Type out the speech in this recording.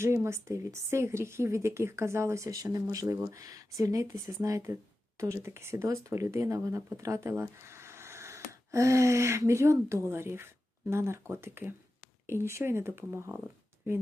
Одержимостей, від всіх гріхів, від яких казалося, що неможливо звільнитися. Знаєте, теж таке свідоцтво, людина, вона потратила мільйон доларів на наркотики. І нічого їй не допомагало. Він